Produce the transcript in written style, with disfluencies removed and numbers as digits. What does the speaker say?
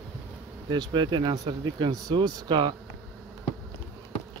Deci, prieteni, am să ridic în sus ca